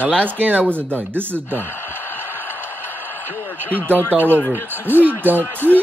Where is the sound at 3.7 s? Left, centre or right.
Left.